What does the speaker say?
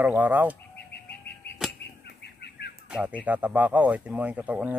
Araw-araw. Dati katabakaw, ay timo yung katawan.